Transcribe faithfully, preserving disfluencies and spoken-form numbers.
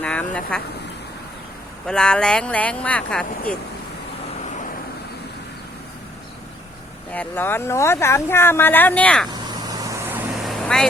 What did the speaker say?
น้ำนะคะ เวลาแล้งแล้งมากค่ะพิจิตร แดดร้อนโน้สามชามาแล้วเนี่ย ไม่